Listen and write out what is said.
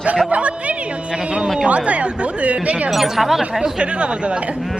때리 역시. 약간 그런 느낌. 맞아요, 뭐든. 이게 자막을 달 수 있는 거예요.